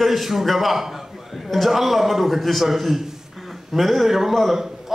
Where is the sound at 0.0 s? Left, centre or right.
Centre.